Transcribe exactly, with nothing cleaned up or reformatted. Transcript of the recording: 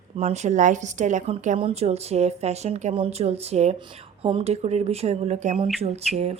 মানুষের লাইফস্টাইল এখন কেমন চলছে, ফ্যাশন কেমন চলছে, হোম ডেকোরের বিষয়গুলো কেমন চলছে।